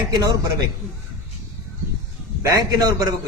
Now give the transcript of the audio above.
ಬ್ಯಾಂಕಿನವ್ರು ಬರಬೇಕು, ಬ್ಯಾಂಕಿನವ್ರು ಬರಬೇಕು.